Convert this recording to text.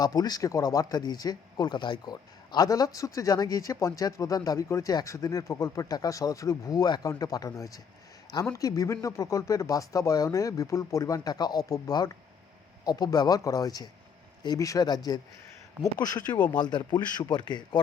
পুলিশকে কড়া বার্তা দিয়েছে কলকাতা হাইকোর্ট। আদালত সূত্রে জানা গিয়েছে, পঞ্চায়েত প্রধান দাবি করেছে 100 দিনের প্রকল্পের টাকা সরাসরি ভুয়ো অ্যাকাউন্টে পাঠানো হয়েছে। এমনকি বিভিন্ন প্রকল্পের বাস্তবায়নে বিপুল পরিমাণ টাকা অপব্যবহার করা হয়েছে। এই বিষয়ে রাজ্যের মুখ্য সচিব ও মালদার পুলিশ সুপারকে কড়া